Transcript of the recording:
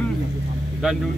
Dan